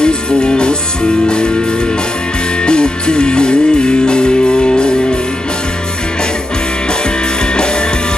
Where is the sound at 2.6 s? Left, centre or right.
Left.